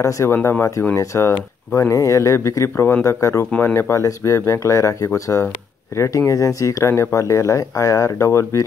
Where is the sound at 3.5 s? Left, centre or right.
Left.